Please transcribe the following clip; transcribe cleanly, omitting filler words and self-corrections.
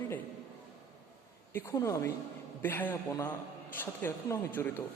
নাই, এখনও আমি বেহায়াপনার সাথে এখনও আমি জড়িত।